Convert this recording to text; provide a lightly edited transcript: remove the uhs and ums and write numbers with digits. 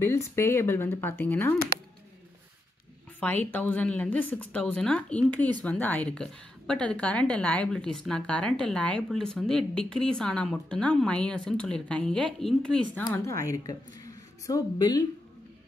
Bills payable வந்து பார்த்தீங்கன்னா 5,000லேருந்து 6,000ஆக increase வந்து ஆயிருக்கு. பட் அது கரண்ட் லயபிலிட்டிஸ். நான் கரண்ட் லயபிலிட்டிஸ் வந்து டிக்ரீஸ் ஆனால் மட்டும்தான் மைனஸ்ன்னு சொல்லியிருக்கேன். இங்கே இன்க்ரீஸ் தான் வந்து ஆயிருக்கு. So bill.